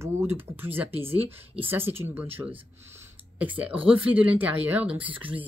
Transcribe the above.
Beau, de beaucoup plus apaisé, et ça c'est une bonne chose. Reflet de l'intérieur, donc c'est ce que je vous